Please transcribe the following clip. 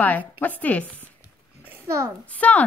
What's this? Sun. Sun.